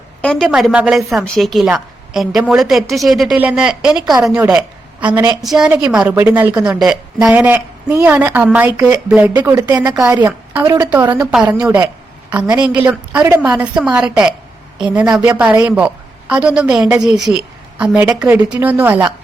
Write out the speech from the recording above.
എന്റെ മരുമകളെ സംശയിക്കില്ല. എന്റെ മോള് തെറ്റ് ചെയ്തിട്ടില്ലെന്ന് എനിക്കറിഞ്ഞൂടെ? അങ്ങനെ ജാനകി മറുപടി നൽകുന്നുണ്ട്. നയനെ, നീയാണ് അമ്മായിക്ക് ബ്ലഡ് കൊടുത്തെന്ന കാര്യം അവരോട് തുറന്നു പറഞ്ഞൂടെ? അങ്ങനെയെങ്കിലും അവരുടെ മനസ്സ് മാറട്ടെ എന്ന് നവ്യ പറയുമ്പോ, അതൊന്നും വേണ്ട ചേച്ചി, അമ്മയുടെ ക്രെഡിറ്റിനൊന്നുമല്ല.